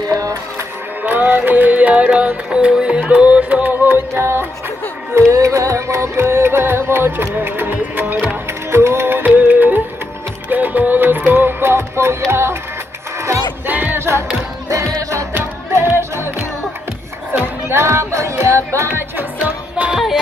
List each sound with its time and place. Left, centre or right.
0.1 s music: right
1.0 s music: right
4.1 s music: right
5.3 s music: right
13.7 s music: right
13.9 s music: right
14.7 s music: right
15.7 s music: right